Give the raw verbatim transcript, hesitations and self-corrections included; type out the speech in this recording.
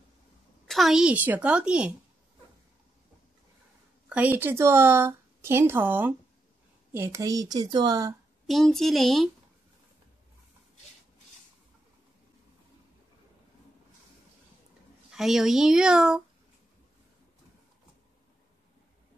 创意雪糕店，可以制作甜筒，也可以制作冰激凌，还有音乐哦。